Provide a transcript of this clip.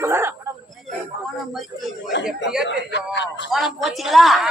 போன மாதிரி தெரியுது. எப்படியா தெரியும்? போன போச்சுங்களா?